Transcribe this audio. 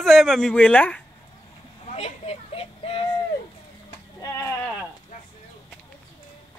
Sa ye mami Brela?